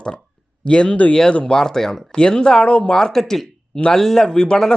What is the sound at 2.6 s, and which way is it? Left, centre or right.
Speech, left.